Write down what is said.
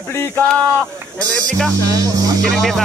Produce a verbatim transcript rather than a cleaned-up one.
Réplica. ¿Réplica? ¿Quién empieza?